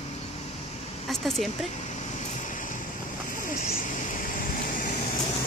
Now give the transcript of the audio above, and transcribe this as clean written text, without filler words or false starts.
Hasta siempre. Vamos.